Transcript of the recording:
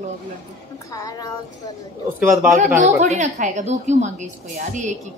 लड्डू खा रहा हूँ। उसके बाद बाल कटाने पड़ते हैं। दो थोड़ी ना खाएगा, दो क्यों मांगे इसको यार, ये एक ही।